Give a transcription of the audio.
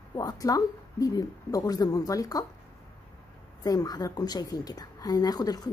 واطلع بغرزة منزلقة زي ما حضراتكم شايفين كده. هناخد الخيوط.